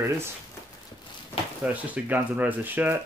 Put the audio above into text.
Here it is. So it's just a Guns N' Roses shirt.